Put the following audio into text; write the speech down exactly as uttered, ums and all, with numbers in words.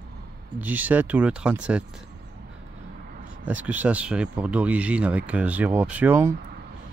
dix-sept ou le trente-sept? Est-ce que ça serait pour d'origine avec zéro option?